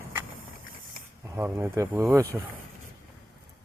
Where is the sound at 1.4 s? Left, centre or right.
Centre.